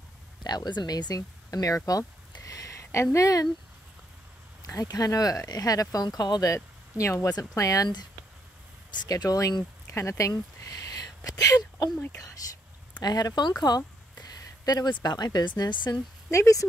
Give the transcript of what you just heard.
That was amazing, a miracle. And then I kind of had a phone call that, wasn't planned, scheduling kind of thing. But then, oh my gosh, I had a phone call that it was about my business and maybe some